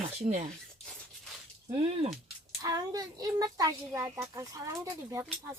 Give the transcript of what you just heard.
맛있네. 사람들 입맛 다시게 하다가 사람들이 배고파서.